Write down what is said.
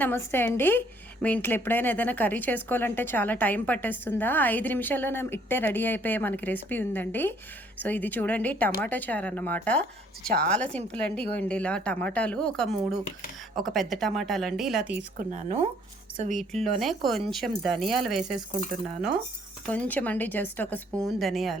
నమస్తే అండి. మీ ఇంట్లో ఎప్పుడైనా ఏదైనా కర్రీ చేసుకోవాలంటే చాలా టైం పట్టేస్తుందా? 5 నిమిషాల్లోనే ఇట్టే రెడీ అయిపోయే మనకి రెసిపీ ఉందండి. సో ఇది చూడండి, టమాటా చారు అన్నమాట. సో చాలా సింపుల్ అండి. ఇగోండి, ఇలా టమాటాలు ఒక 3, ఒక పెద్ద టమాటాలు అండి ఇలా తీసుకున్నాను. సో వీటిల్లోనే కొంచెం ధనియాలు వేసేసుకుంటున్నాను. కొంచెం అండి, జస్ట్ ఒక స్పూన్ ధనియాలు.